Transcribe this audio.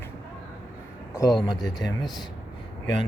Kol alma dediğimiz yöntem.